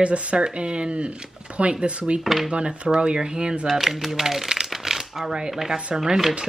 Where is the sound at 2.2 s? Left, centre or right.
Centre.